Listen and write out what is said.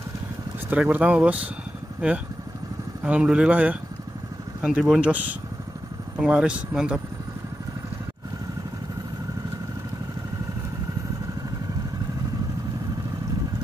Strike pertama bos, ya. Alhamdulillah ya. Anti boncos, penglaris, mantap.